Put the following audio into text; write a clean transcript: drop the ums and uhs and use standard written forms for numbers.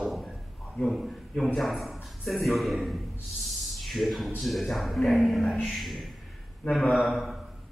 我们啊，用这样子，甚至有点学徒制的这样的概念来学。那么。